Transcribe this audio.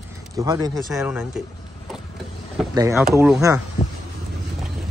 Chìa khóa riêng theo xe luôn nè anh chị. Đèn auto luôn ha.